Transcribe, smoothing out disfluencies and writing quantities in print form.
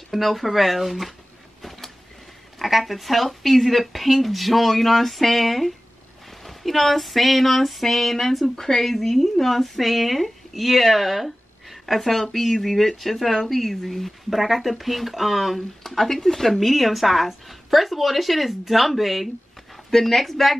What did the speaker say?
No, for real. I got the Tell Feezy, the pink joint, you know what I'm saying? You know what I'm saying, you know what I'm saying? Nothing too crazy, you know what I'm saying? Yeah. I tell Feezy, bitch. I tell Feezy. But I got the pink, I think this is the medium size. First of all, this shit is dumb big. The next bag